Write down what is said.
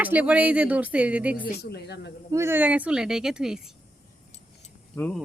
আসলে পরে এই যে ধরছে, এই যে দেখছি ওই যে জায়গায় চুলে ডেকে থুয়েছি।